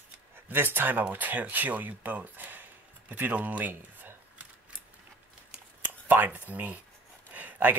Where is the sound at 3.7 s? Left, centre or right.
Right.